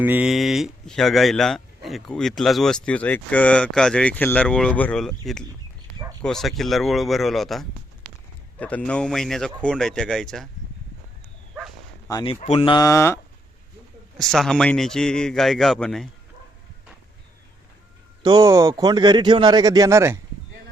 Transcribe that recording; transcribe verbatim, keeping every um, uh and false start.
आणि ह्या गाईला एक इथलाच वस्तीचा एक अ, काजळी खिल्लार वळू भरवला, इथ कोसा खिल्लार वळू भरवला होता. त्याचा नऊ महिन्याचा खोंड आहे त्या गाईचा आणि पुन्हा सहा महिन्याची गाय गाभण आहे. तो खोंड घरी ठेवणार आहे का देणार आहे?